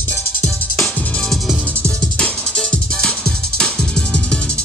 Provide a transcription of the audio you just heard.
(no speech)